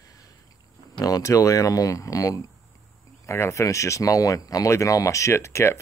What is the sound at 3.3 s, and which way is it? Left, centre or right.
Speech, left.